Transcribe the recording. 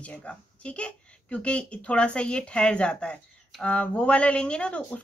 ठीक है, क्योंकि थोड़ा सा ये ठहर जाता है। वो वाला लेंगे ना तो।